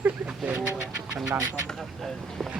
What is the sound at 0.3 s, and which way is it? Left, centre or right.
Bird, right.